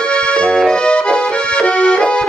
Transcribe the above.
(no speech)